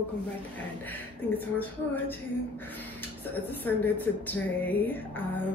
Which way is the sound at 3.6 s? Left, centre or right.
Centre.